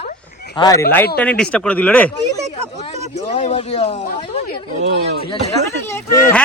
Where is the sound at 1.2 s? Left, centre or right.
Centre.